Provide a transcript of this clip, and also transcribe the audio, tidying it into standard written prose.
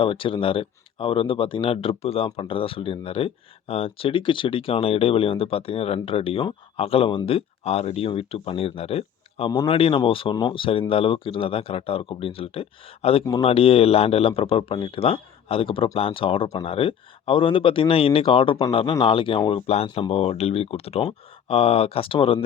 வச்சுருந்தார். அவர் வந்து பார்த்திங்கன்னா ட்ரிப்பு தான் பண்ணுறதா சொல்லியிருந்தார். செடிக்கு செடிக்கான இடைவெளி வந்து பார்த்திங்கன்னா 2.5 அடியும் அகலம் வந்து 6 அடியும் விட்டு பண்ணியிருந்தார். முன்னாடியே நம்ம சொன்னோம், சரி இந்த அளவுக்கு இருந்தால் தான் கரெக்டாக இருக்கும் அப்படின்னு சொல்லிட்டு அதுக்கு முன்னாடியே லேண்டெல்லாம் ப்ரிப்பேர் பண்ணிவிட்டு தான் அதுக்கப்புறம் பிளான்ஸ் ஆர்டர் பண்ணார். அவர் வந்து பார்த்திங்கன்னா இன்றைக்கி ஆர்டர் பண்ணார்னா நாளைக்கு அவங்களுக்கு பிளான்ஸ் நம்ம டெலிவரி கொடுத்துட்டோம். கஸ்டமர் வந்து.